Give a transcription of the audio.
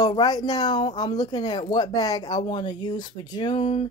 So right now I'm looking at what bag I want to use for June.